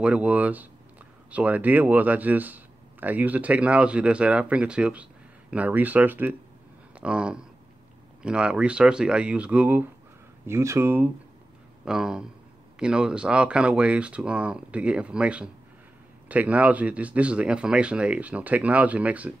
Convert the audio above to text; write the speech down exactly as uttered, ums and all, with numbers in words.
What it was. So what I did was I just, I used the technology that's at our fingertips, and I researched it. Um, you know, I researched it. I used Google, YouTube. Um, you know, there's all kind of ways to um, to get information. Technology, this, this is the information age. You know, technology makes it